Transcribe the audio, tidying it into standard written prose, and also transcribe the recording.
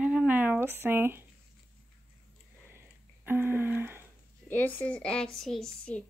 I don't know. We'll see. This is actually